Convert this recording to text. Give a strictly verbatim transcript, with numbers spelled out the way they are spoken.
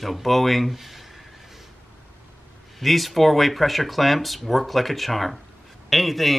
No bowing. These four-way pressure clamps work like a charm. Anything.